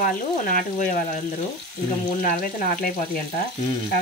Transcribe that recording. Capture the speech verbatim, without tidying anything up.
వాళ్ళు నాటుకు పోయే వాళ్ళందరూ ఇంకా మూడు నాలుగు అయితే నాట్లు అయిపోతాయి అంట.